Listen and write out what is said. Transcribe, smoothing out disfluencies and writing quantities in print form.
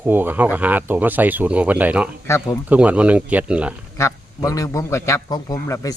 คู่กับเฮาก็หาตัวมาใส่ศูนย์ของเพิ่นได้เนาะ ครับผม คืองวดวัน17นั่นล่ะ ครับบางหนึ่งผมก็จับของผมละไป